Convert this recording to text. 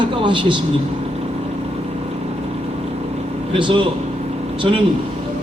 안타까워하시겠습니까? 그래서 저는